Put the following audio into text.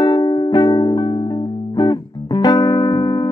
(no speech)